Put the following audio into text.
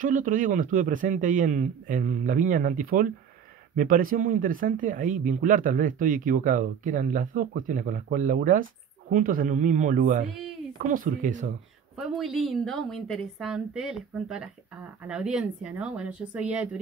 Yo el otro día cuando estuve presente ahí en las viñas Natifol, me pareció muy interesante ahí vincular, tal vez estoy equivocado, que eran las dos cuestiones con las cuales laburás juntos en un mismo lugar. Sí, ¿Cómo surge eso? Fue muy lindo, muy interesante. Les cuento a la audiencia, ¿no? Bueno, yo soy guía de turismo.